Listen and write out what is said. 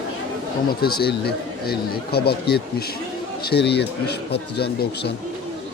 Domates 50, 50, kabak 70, çeri 70, patlıcan 90.